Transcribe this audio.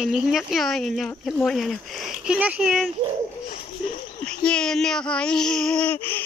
Hinap.